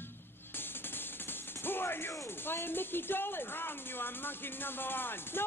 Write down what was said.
Who are you? I am Micky Dolenz. Wrong, you are monkey number one. No,